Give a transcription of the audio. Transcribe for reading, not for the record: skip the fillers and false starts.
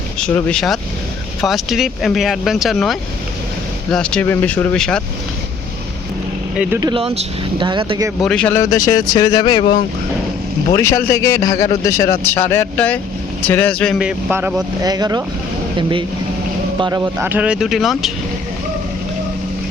Surabhi 7। First trip MV adventure 9, last trip MV Surabhi 7। এই দুটি launch Dhaka থেকে বরিশালের উদ্দেশ্যে ছেড়ে যাবে এবং বরিশাল থেকে ঢাকার উদ্দেশ্যে রাত 8:30টায় ছেড়ে আসবে এমভি পারাবত 11, এমভি পারাবত 18, এই দুটি লঞ্চ।